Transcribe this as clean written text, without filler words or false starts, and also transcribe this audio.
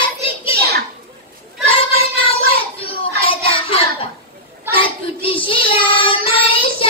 Sikia, gavana wetu kaja hapa, katutishia maisha.